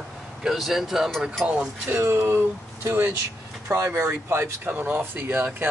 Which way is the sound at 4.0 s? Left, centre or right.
Right.